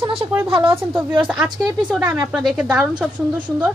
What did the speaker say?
আশা করি ভালো আছেন। তো ভিউয়ার্স, আজকের এপিসোডে আমি আপনাদেরকে দারুণ সব সুন্দর সুন্দর